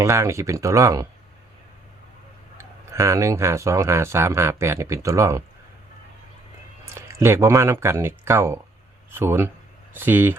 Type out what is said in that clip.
ล่างนี่สิเป็นตัวร่อง 51 52 53 58นี่เป็นตัวร่อง เลขบ่มาน้ำกันนี่9 0 4